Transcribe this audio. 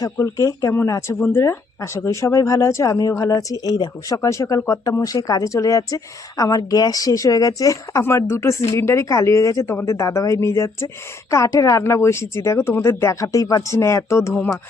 সকলকে কেমন আছো বন্ধুরা? আশা করি সবাই ভালো আছো, আমিও ভালো আছি। এই দেখো সকাল সকাল কর্তা মশাই কাজে চলে যাচ্ছে। আমার গ্যাস শেষ হয়ে গেছে, আমার দুটো সিলিন্ডারই খালি হয়ে গেছে, তোমাদের দাদাভাই নিয়ে যাচ্ছে। কাঠে রান্না বসেছি, দেখো তোমাদের দেখাতেই পাচ্ছি না, এত ধোঁয়া।